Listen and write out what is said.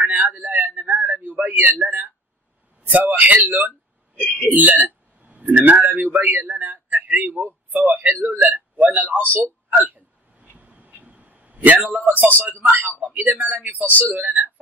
معنى هذه الآية أن ما لم يبين لنا فهو حل لنا، أن ما لم يبين لنا تحريمه فهو حل لنا، وأن الأصل الحل، لأن الله قد فصل ما حرم، إذا ما لم يفصله لنا.